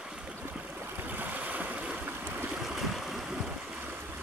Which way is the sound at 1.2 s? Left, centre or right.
Right.